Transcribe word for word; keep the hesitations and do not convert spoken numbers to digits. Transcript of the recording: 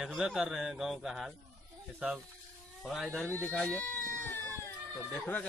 देखबे कर रहे हैं गांव का हाल, ये सब थोड़ा इधर भी दिखाइए तो देखबे।